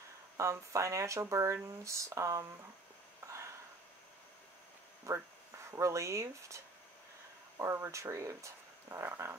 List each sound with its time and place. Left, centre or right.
0.4 s speech: right
3.3 s a sound: right
5.7 s speech: right